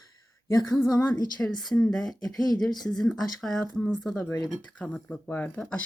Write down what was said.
Yakın zaman içerisinde epeydir sizin aşk hayatınızda da böyle bir tıkanıklık vardı. Aşk